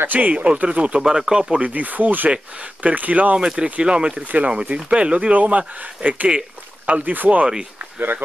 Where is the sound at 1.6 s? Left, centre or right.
Right.